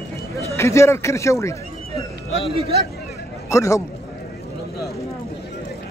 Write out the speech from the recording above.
كي دايرة الكرشه وليدي؟ كلهم.